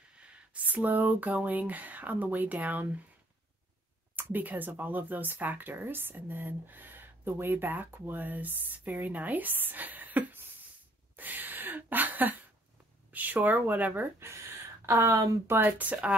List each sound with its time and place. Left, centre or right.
0.2 s speech: right
4.1 s speech: right
11.1 s a sound: right
13.1 s speech: right
14.2 s speech: right
15.5 s speech: right